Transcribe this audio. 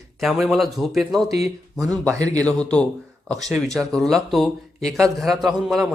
त्यामुळे मला झोप येत नव्हती म्हणून बाहेर गेलो होतो. अक्षय विचार करू लागतो, एकाच घरात राहून मला.